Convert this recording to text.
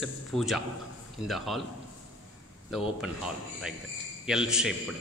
Puja in the hall, the open hall like that, L shaped.